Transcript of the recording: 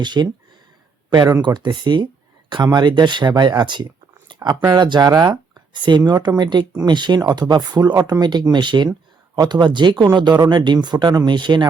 Machine প্রেরণ করতেছি, খামারিদের সেবায় আছি। আপনারা যারা semi automatic machine অথবা full automatic machine অথবা যে কোনো ধরনের ডিম ফোটানো মেশিন।